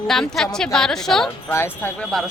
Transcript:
দাম থাকছে 1200। প্রাইস থাকবে।